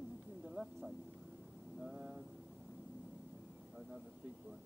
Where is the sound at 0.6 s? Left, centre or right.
Right.